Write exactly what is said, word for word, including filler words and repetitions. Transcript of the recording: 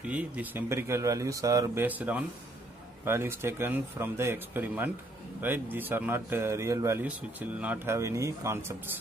These empirical values are based on values taken from the experiment, right? These are not uh, real values which will not have any concepts.